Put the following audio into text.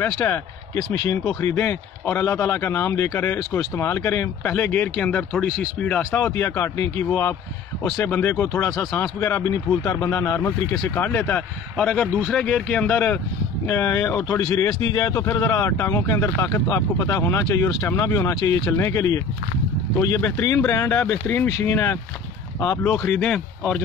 Request है कि इस मशीन को ख़रीदें और अल्लाह ताला का नाम लेकर इसको इस्तेमाल करें। पहले गियर के अंदर थोड़ी सी स्पीड आस्ता होती है काटने की, वो आप उससे बंदे को थोड़ा सा सांस वगैरह भी नहीं फूलता और बंदा नॉर्मल तरीके से काट लेता है। और अगर दूसरे गियर के अंदर और थोड़ी सी रेस दी जाए तो फिर ज़रा टांगों के अंदर ताकत आपको पता होना चाहिए और स्टेमिना भी होना चाहिए चलने के लिए। तो ये बेहतरीन ब्रांड है, बेहतरीन मशीन है, आप लोग ख़रीदें और।